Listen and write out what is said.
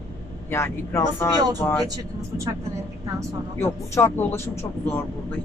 Yani ikramlar Nasıl bir yolculuk var. geçirdiniz uçaktan indikten sonra? Yok, uçakla ulaşım çok zor burada.